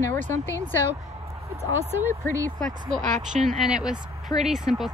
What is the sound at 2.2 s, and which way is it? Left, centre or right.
Speech, centre.